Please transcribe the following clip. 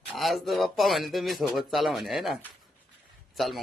आज तर बाप्पा म्हणे तुम्ही सोबत चला म्हणे, आहे ना? चाल मग.